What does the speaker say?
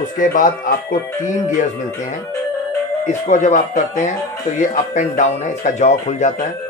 उसके बाद आपको 3 गियर्स मिलते हैं। इसको जब आप करते हैं तो ये up and down है, इसका जॉ खुल जाता है।